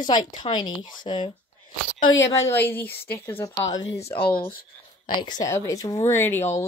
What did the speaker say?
It's like tiny, so. Oh yeah, by the way, these stickers are part of his old like setup. It's really old.